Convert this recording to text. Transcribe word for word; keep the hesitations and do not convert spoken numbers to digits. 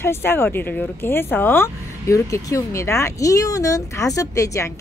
철사걸이를 이렇게 해서 이렇게 키웁니다. 이유는 가습되지 않게.